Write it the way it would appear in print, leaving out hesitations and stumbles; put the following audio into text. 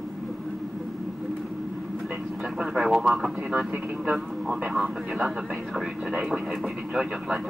Ladies and gentlemen, a very warm welcome to United Kingdom. On behalf of your London-based crew today, we hope you've enjoyed your flight.